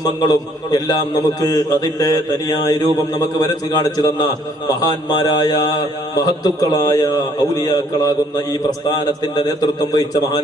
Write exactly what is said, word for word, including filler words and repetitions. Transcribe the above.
ങ്ങളും എല്ലാം നമുക്ക് അതിന്റെ തനിയായ രൂപം നമുക്ക് വരച്ചു കാണിച്ചു തന്ന മഹാന്മാരായ മഹത്തുക്കളായ ഔലിയാക്കളാകുന്ന ഈ പ്രസ്ഥാനത്തിന്റെ നേതൃത്വം വഹിച്ച മഹാൻ.